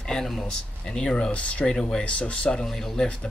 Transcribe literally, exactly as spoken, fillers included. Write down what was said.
Animals and Eros straightway so suddenly to lift the.